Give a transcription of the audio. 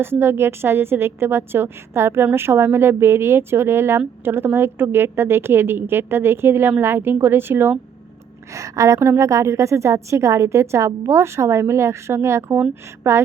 সুন্দর গেট সাজিয়েছে দেখতে পাচ্ছ। তারপরে আমরা সবাই মিলে বেরিয়ে চলে এলাম। চলো তোমাদের একটু গেটটা দেখিয়ে দিই। গেটটা দেখিয়ে দিলাম, লাইটিং করেছিল। আর এখন আমরা গাড়ির কাছে যাচ্ছি, গাড়িতে চাপবো সবাই মিলে একসঙ্গে। এখন প্রায়।